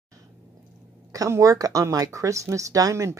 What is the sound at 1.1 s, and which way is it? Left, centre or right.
Speech, right.